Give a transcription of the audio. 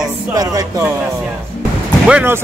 Eso, perfecto. Muchas gracias. Bueno,